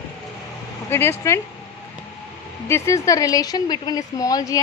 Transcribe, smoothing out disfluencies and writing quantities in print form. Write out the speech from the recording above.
Okay dear student, this is the relation between small g.